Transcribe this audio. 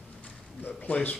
That place.